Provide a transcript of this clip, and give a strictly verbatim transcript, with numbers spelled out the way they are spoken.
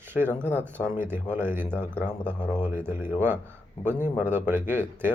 ಶ್ರೀ ರಂಗನಾಥಸ್ವಾಮಿ ದೇವಾಲಯದಿಂದ ಗ್ರಾಮದ ಹೊರವಲಯದಲ್ಲಿರುವ ಬನ್ನಿಮರದ ಬಳಿಗೆ ತೇರು.